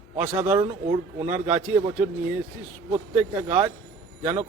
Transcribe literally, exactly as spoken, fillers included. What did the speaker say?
অসাধারণ। ওর ওনার গাছই এবছর নিয়ে এসেছি, প্রত্যেকটা গাছ যেন।